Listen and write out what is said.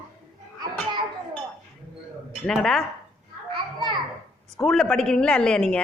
என்னங்கடா, ஸ்கூலில் படிக்கிறீங்களா இல்லையா நீங்கள்?